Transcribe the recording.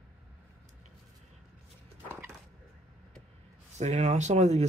So, you know, some of the